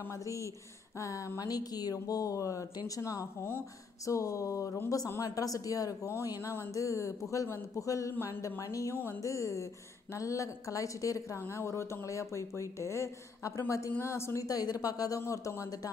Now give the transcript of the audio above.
மாதிரி மணிக்கு ரொம்ப டென்ஷனாக ஆகும். ஸோ ரொம்ப செம்ம அட்ராசிட்டியாக இருக்கும். ஏன்னா வந்து புகழ் அண்ட் மணியும் வந்து நல்லா கலாய்ச்சிட்டே இருக்கிறாங்க ஒரு ஒருத்தவங்களையா போயிட்டு. அப்புறம் பார்த்தீங்கன்னா சுனிதா எதிர்பார்க்காதவங்க ஒருத்தவங்க வந்துட்டாங்க.